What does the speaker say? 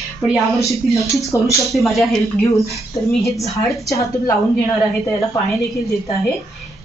पण यावर्षी ती नक्कीच करू शकते माझ्या हेल्प घेऊन. तर मी हे झाड तिच्या हातून लावून घेणार आहे, तर याला पाणी देखील देत आहे.